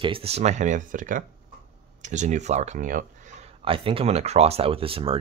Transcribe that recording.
Case, this is my Hemiepiphytica. There's a new flower coming out. I think I'm going to cross that with this